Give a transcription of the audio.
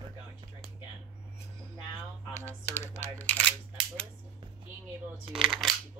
Going to drink again. Now I'm a certified recovery specialist, being able to help people.